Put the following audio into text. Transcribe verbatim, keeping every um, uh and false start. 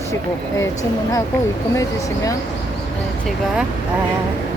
주시고, 예, 주문하고 입금해 주시면, 예, 제가 아,